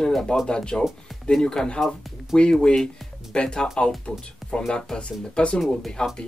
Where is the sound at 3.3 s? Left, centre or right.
Left.